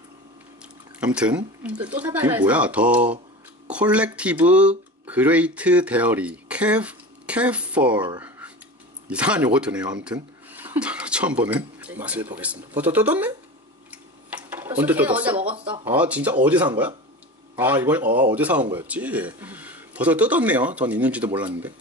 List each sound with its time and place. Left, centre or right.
0.9 s speech: centre
13.8 s tick-tock: centre
15.3 s speech: centre
15.7 s speech: centre